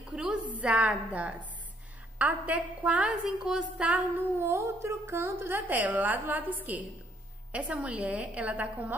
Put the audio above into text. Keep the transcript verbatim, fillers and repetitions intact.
Cruzadas, até quase encostar no outro canto da tela, lá do lado esquerdo. Essa mulher, ela tá com uma